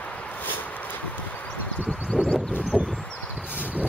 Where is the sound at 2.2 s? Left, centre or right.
Left.